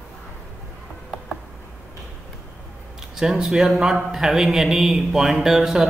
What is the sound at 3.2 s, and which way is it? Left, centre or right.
Speech, centre.